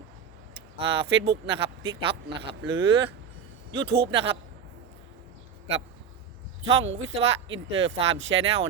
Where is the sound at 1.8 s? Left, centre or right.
Right.